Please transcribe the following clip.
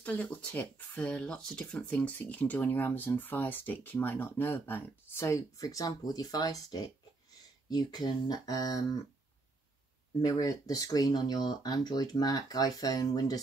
Just a little tip for lots of different things that you can do on your Amazon Firestick you might not know about. So, for example, with your Firestick, you can mirror the screen on your Android, Mac, iPhone, Windows.